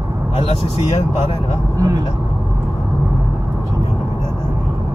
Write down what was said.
Al-Azizia yan pare, di ba? Kabila. So, diyan kami dadaan.